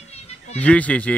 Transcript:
Ye, ye, ye.